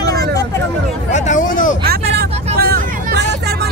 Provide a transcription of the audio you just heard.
Pero falta uno. Ah, pero puedo ser.